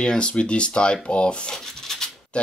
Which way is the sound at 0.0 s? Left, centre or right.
Centre.